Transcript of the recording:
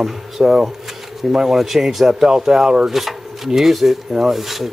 So you might want to change that belt out or just use it. You know,